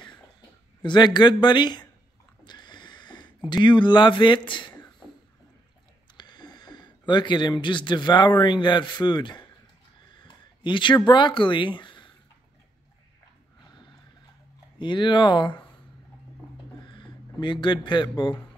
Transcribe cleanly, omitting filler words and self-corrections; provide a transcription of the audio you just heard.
Is that good, buddy? Do you love it? Look at him, just devouring that food. Eat your broccoli. Eat it all. Be a good pit bull.